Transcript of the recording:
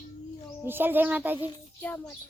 વિશાલ, જય માતાજી. જય માતા.